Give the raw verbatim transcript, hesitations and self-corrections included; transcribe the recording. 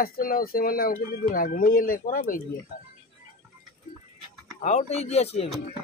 ଆସିଛନ୍ ଆଉ ସେମାନେ ଆମକୁ ଯଦି ରାଗମେଇ ହେଲେ ଖରାପ ହେଇଯିବେ, ଆଉଟ୍ ହେଇଯିବା ସିଏ ବି।